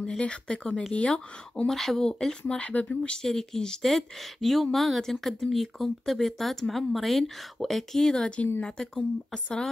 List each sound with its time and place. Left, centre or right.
0.2 s speech: centre
1.7 s speech: centre